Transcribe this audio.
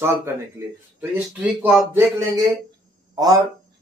Solve करने के लिए। तो इस ट्रिक को आप देख लेंगे और।